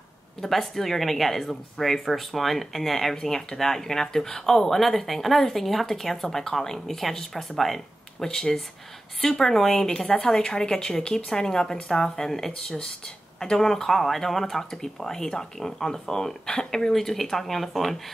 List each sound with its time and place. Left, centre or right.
0.4 s speech: centre
8.3 s speech: centre